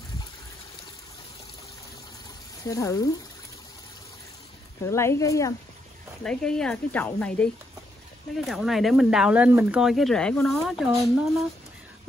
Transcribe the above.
Sẽ thử lấy cái chậu này đi, lấy cái chậu này để mình đào lên mình coi cái rễ của nó cho nó.